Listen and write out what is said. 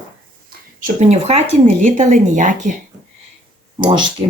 Щоб мені в хаті не літали ніякі мошки.